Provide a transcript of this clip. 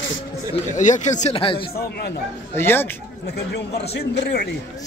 ياك السي الحاج. يصاوب معنا. ياك. حنا كنجيو مبرشين نبريو عليه.